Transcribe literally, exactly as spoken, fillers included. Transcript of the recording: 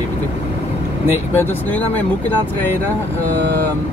Nee, ik ben dus nu naar mijn moeken aan het rijden. Uh,